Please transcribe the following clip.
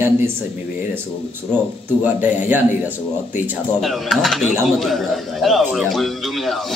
နေစမေပဲတဲ့ဆိုတော့ သူကဒဏ်ရာရနေတယ်ဆိုတော့ သေချာသွားပြီနော်။ သေလားမသေဘူးလားဆိုတာ အဲ့ဒါကိုတော့ ဝင်လို့မရဘူး။